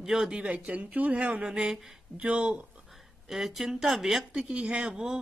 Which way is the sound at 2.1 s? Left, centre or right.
Right.